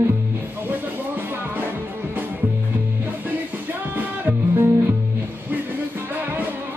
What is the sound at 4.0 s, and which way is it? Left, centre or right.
Music, right.